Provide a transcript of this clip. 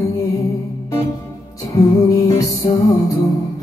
질문이 있어도.